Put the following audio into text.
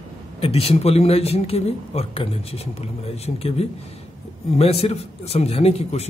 Addition polymerisation के भी और कंडेंसेशन पॉलीमराइजेशन के भी। मैं सिर्फ समझाने की कोशिश।